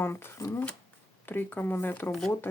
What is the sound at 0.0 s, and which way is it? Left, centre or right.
Speech, left.